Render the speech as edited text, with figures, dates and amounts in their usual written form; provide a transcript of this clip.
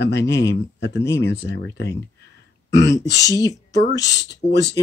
At my name, at the namings and everything. She first was